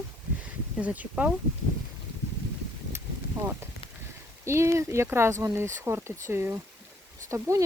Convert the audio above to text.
Не зачіпав. От. І якраз вони з Хортицею стабуні.